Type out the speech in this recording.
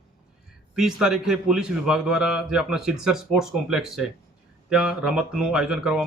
30 તારીખે પોલીસ વિભાગ દ્વારા જે આપણા સિદ્ધસર સ્પોર્ટ્સ કોમ્પ્લેક્સ છે ત્યાં રમતનું આયોજન કરવામાં.